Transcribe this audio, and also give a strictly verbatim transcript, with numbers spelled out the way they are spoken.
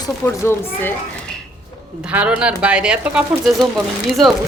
কাপড় জমছে ধারণার বাইরে, এত কাপড় যে জমবো আমি নিজেও।